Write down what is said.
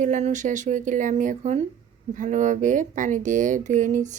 চুলানো শেষ হয়ে গেলে আমি এখন ভালোভাবে পানি দিয়ে ধুয়ে নিচ্ছি।